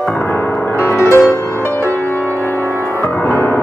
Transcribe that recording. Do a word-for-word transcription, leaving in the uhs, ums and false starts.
(no speech)